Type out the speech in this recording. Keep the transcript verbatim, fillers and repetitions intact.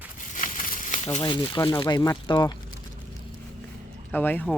เอาไว้นี่ก่อนเอาไว้มัดต่อ เอาไว้ห่อ